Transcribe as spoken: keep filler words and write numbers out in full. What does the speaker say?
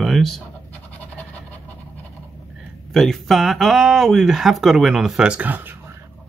Those. thirty-five. Oh, we have got a win on the first card.